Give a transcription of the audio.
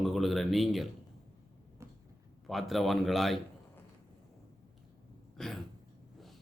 கொள்கிற நீங்கள் பாத்திரவான்களாய்.